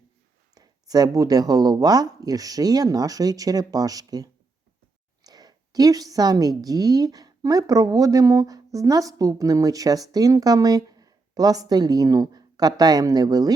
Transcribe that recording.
Це буде голова і шия нашої черепашки. Ті ж самі дії ми проводимо з наступними частинками пластиліну. Катаємо невеличкі.